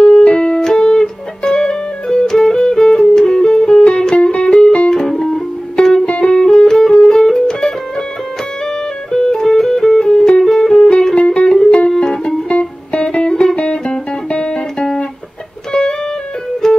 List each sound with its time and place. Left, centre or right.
0.0 s music: left
4.9 s music: centre
6.0 s music: left
12.0 s music: centre